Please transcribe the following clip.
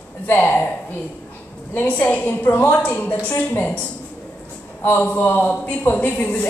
There, let me say, in promoting the treatment of people living with